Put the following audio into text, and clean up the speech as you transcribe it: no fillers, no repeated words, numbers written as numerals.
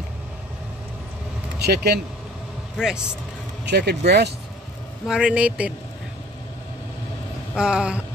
Chicken breast. Chicken breast? Marinated.